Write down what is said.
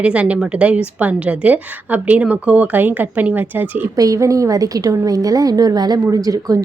Sunday மட்டும் தான் use பண்ணுறது. அப்படியே நம்ம கோவக்காயும் கட் பண்ணி வச்சாச்சு. இப்போ இவனையும் வதக்கிட்டோன்னு வைங்களேன், இன்னொரு வேலை முடிஞ்சிடும். கொஞ்சம்.